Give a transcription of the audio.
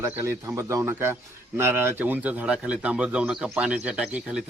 झाडाखाली थांबत जाऊ नका, नारळाच्या उंच झाडाखाली थांबत जाऊ नका, पाण्याच्या टाकीखाली.